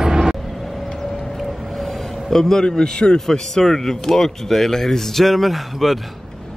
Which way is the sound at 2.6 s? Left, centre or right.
Left.